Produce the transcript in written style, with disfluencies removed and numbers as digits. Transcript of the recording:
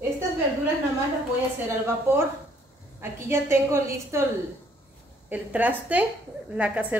Estas verduras nada más las voy a hacer al vapor. Aquí ya tengo listo el traste, la cacerola.